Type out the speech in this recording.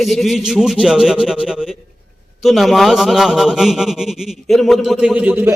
भी छूट जावे तो नमाজ না হোগি। এর মধ্যে থেকে যদি।